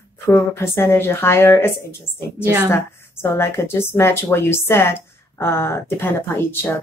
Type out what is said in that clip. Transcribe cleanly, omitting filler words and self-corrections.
Prove percentage higher. It's interesting. Just so like just match what you said, depend upon each.